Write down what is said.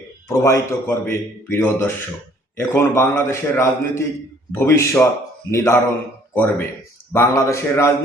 প্রবাহিত করবে। প্রিয় দর্শক, এখন বাংলাদেশের রাজনৈতিক ভবিষ্যৎ নির্ধারণ করবে। বাংলাদেশের রাজনীতি।